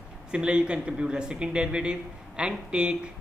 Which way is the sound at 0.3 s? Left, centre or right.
Centre.